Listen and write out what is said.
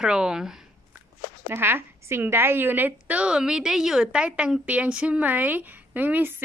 รง นะคะ สิ่งใดอยู่ในตู้ไม่ได้อยู่ใต้เตียงใช่ไหมไม่มี